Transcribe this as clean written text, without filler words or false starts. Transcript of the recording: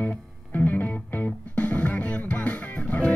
Black and white.